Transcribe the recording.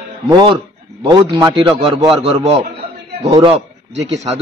ମୋର୍ ବୌଦ୍ଧ ମାଟିର ଗର୍ବ ଆର୍ ଗୌରବ, ଯେ କି ସାଧୁ।